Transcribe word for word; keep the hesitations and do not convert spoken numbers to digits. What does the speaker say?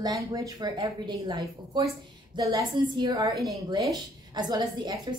Language for everyday life. Of course, the lessons here are in English, as well as the exercises.